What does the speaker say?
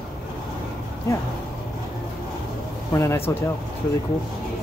Yeah. We're in a nice hotel. It's really cool.